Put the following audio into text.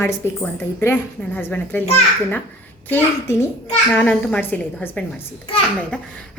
ಮಾಡಿಸ್ಬೇಕು ಅಂತ ಇದ್ದರೆ ನನ್ನ ಹಸ್ಬೆಂಡ್ ಹತ್ರ ಲಿಂಕನ್ನ ಕೇಳ್ತೀನಿ. ನಾನಂತೂ ಮಾಡಿಸಿಲ್ಲ, ಇದು ಹಸ್ಬೆಂಡ್ ಮಾಡಿಸಿದ್ದು. ಚೆಂದ ಇದೆ.